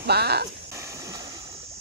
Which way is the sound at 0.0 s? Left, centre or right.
Right.